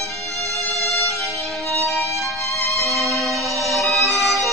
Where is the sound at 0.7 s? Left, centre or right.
Centre.